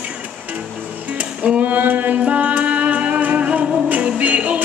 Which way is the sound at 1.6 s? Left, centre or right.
Right.